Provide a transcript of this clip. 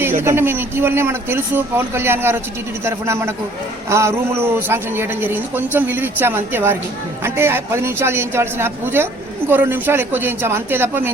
ఎందుకంటే మేము ఇటీవలనే మనకు తెలుసు, పవన్ కళ్యాణ్ గారు వచ్చి టీటీడీ తరఫున మనకు రూములు శాంక్షన్ చేయడం జరిగింది. కొంచెం విలువ ఇచ్చాము అంతే వారికి. అంటే 10 నిమిషాలు చేయించాల్సిన పూజ ఇంకో 2 నిమిషాలు ఎక్కువ చేయించాము అంతే తప్ప మేము.